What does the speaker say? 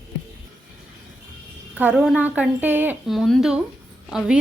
Corona కంటే ముందు.